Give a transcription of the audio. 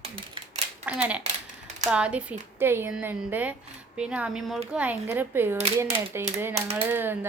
അങ്ങനെ അപ്പോൾ ആദ്യം ഫിറ്റ് ചെയ്യുന്നുണ്ട്. പിന്നെ ആമിമോൾക്ക് ഭയങ്കര പേടി തന്നെ കേട്ടോ ഇത്. ഞങ്ങൾ എന്താ.